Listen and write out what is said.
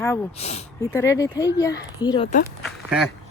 આવું એ તો રેડી થઈ ગયા હીરો તો. હે.